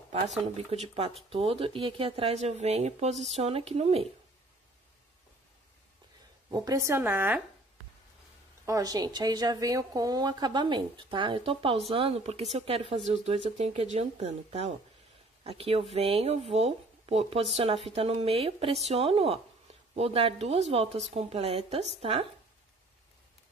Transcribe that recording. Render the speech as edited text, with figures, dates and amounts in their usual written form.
Passo no bico de pato todo e aqui atrás eu venho e posiciono aqui no meio. Vou pressionar. Ó, gente, aí já venho com o acabamento, tá? Eu tô pausando porque se eu quero fazer os dois, eu tenho que ir adiantando, tá? Ó. Aqui eu venho, vou posicionar a fita no meio, pressiono, ó. Vou dar duas voltas completas, tá?